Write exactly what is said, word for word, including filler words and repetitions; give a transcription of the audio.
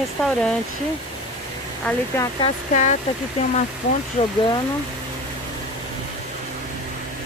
Restaurante. Ali tem uma cascata, aqui tem uma fonte jogando.